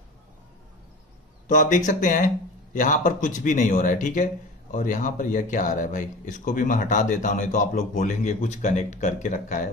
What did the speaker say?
तो आप देख सकते हैं यहाँ पर कुछ भी नहीं हो रहा है, ठीक है। और यहाँ पर यह क्या आ रहा है भाई, इसको भी मैं हटा देता हूँ, नहीं तो आप लोग बोलेंगे कुछ कनेक्ट करके रखा है।